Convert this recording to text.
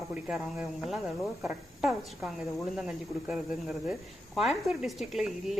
குடிக்காரவங்க இவங்கெல்லாம் அந்த அளவு கரெக்டாக வச்சுருக்காங்க. இதை உளுந்தங்கஞ்சி கொடுக்கறதுங்கிறது கோயம்புத்தூர் டிஸ்ட்ரிக்டில்.